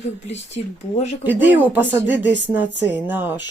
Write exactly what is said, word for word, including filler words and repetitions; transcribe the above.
Как блестит, боже, какой Піди його он красивый. посади Десь на цей, на.